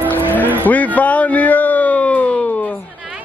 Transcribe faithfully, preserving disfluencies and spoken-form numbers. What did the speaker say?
We found you!